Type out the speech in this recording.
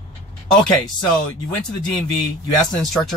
Okay, so you went to the DMV, you asked the instructor